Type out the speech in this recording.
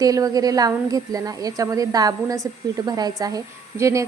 तेल वगैरे लावून घेतलं ना, याच्यामध्ये दाबून असं पीठ भरायचं आहे, जेणे.